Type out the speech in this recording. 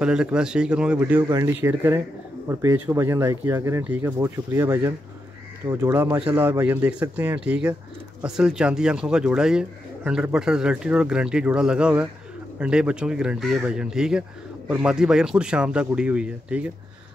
पहले रिक्वेस्ट यही करूँगा कि वीडियो को काइंडली शेयर करें और पेज को भाईजान लाइक किया करें, ठीक है। बहुत शुक्रिया भाईजान। तो जोड़ा माशाल्लाह आप भाईजान देख सकते हैं, ठीक है। असल चांदी आंखों का जोड़ा ये 100% रिजल्टेड और गारंटी जोड़ा लगा हुआ है, अंडे बच्चों की गारंटी है भाईजान, ठीक है। और मादी भाईजान खुद शाम तक उड़ी हुई है, ठीक है।